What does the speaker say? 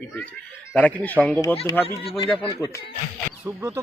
হয়েছে, তারা কিন্তু সংঘবদ্ধভাবেই জীবনযাপন করছে। সুব্রত।